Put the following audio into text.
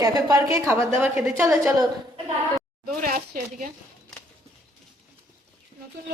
Cafe পার্কে খাবার দাবার খেতে। চলো চলো। দৌড়ে আসছে এদিকে। নতুন।